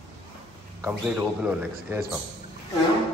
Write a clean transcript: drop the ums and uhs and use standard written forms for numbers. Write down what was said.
Complete open your legs. Yes, ma'am.